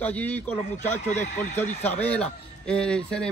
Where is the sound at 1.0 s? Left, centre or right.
Left.